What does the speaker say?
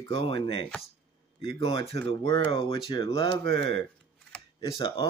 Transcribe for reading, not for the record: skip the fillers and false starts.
Going next. You're going to the world with your lover. It's an